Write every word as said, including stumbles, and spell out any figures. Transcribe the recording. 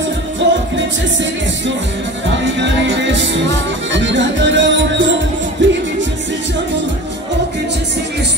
Okreće se mjesto, ali ga ni nešto. I da ga na oko, primit će se đavo, okreće se mjesto.